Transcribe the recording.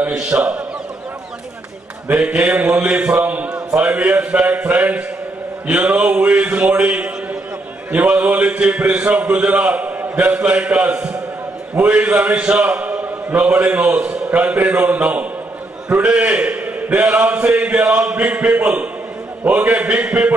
Amit Shah. They came only from 5 years back, friends. You know who is Modi? He was only Chief Minister of Gujarat, just like us. Who is Amit Shah? Nobody knows. Country don't know. Today, they are all saying they are all big people. Okay, big people.